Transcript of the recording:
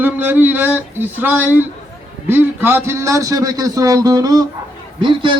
Ölümleriyle İsrail bir katiller şebekesi olduğunu bir kez